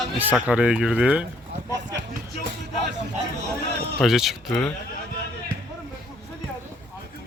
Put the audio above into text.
İshak araya girdi. Top taca çıktı.